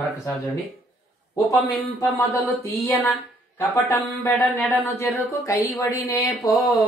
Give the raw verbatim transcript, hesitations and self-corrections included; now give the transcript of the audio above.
మరొకసారి చూడండి. ఉపమింప మొదలు తీయన కపటం బెడ నెడను చెరుకు కైవడినే పో.